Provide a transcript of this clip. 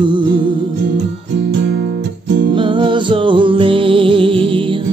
Müzole.